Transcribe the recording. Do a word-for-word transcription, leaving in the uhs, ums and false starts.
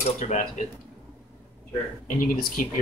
Filter basket. Sure. And you can just keep your